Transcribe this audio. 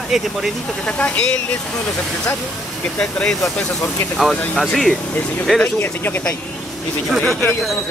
Este morenito que está acá, él es uno de los empresarios que está trayendo a todas esas orquestas. ¿Ah, sí? El señor que está ahí y el señor que está ahí. El señor, ellos son los